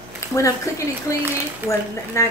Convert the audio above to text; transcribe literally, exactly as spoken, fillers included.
When I'm cooking and cleaning, well, not.